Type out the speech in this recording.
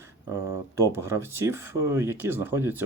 топ-гравців, які знаходяться.